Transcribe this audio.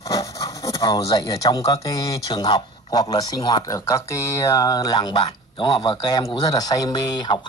Dạy ở trong các cái trường học hoặc là sinh hoạt ở các cái làng bản, đúng không ạ? Và các em cũng rất là say mê học.